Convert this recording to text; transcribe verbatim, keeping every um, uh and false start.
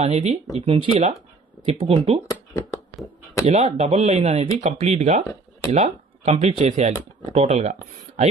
అనేది ఇటు నుంచి ఇలా తిప్పుకుంటూ ఇలా డబల్ లైన్ అనేది కంప్లీట్గా ఇలా కంప్లీట్ చేసేయాలి టోటల్గా.